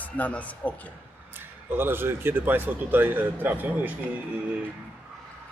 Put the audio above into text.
Na nas okiem. To zależy, kiedy Państwo tutaj trafią. Jeśli